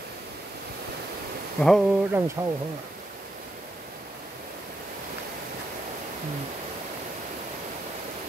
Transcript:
Hơ, đăng sau hơ.